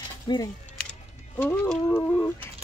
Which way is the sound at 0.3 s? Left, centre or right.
Centre.